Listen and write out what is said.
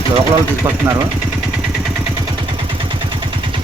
Local వాళ్ళు తీసుకొస్తున్నారు.